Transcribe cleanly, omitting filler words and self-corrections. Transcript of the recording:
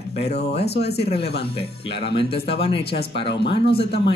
Pero eso es irrelevante, claramente estaban hechas para humanos de tamaño.